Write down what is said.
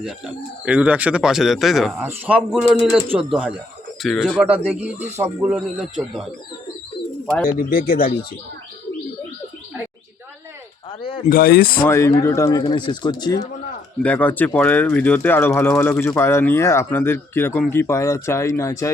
হাজার টাকা। এই দুটো একসাথে 5000, তাই তো? আর সবগুলো নিলে 14,000। যে ঠিক আছে। কটা দেখিয়েছি সবগুলো নিলে 14,000। পায়ে বেঁকে দাঁড়িয়েছে। গাইস, আমার এই ভিডিওটা আমি এখানে শেষ করছি। দেখা হচ্ছে পরের ভিডিওতে আরও ভালো ভালো কিছু পায়রা নিয়ে। আপনাদের কীরকম কী পায়রা চাই না চাই।